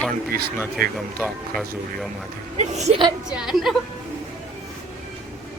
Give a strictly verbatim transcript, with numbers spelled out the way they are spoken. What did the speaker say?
પણ પીસ નથી ગમતો આખા ઝુડિયોમાંથી. જાના.